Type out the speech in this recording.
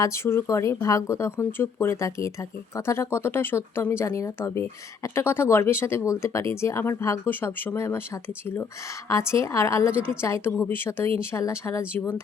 কাজ শুরু করে, ভাগ্য তখন চুপ করে তাকিয়ে থাকে। কথাটা কতটা সত্য আমি জানি না, তবে একটা কথা গর্বের সাথে বলতে পারি যে আমার ভাগ্য সবসময় আমার সাথে ছিল, আছে, আর আল্লাহ যদি চায় তো ভবিষ্যতেও ইনশাআল্লাহ সারা জীবন।